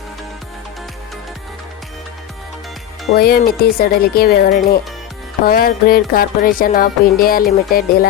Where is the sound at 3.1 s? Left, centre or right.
Left.